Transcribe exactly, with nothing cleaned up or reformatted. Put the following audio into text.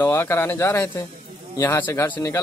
दवा कराने जा रहे थे, यहाँ से घर से निकल।